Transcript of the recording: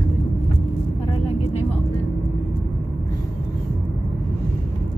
Para lang gid na mo.